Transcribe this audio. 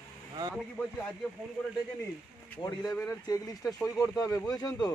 আমি কি বলছি, আজকে ফোন করে ডেকে নিন, ওর 11-এর চেক লিস্টে সই করতে হবে, বুঝেছেন তো?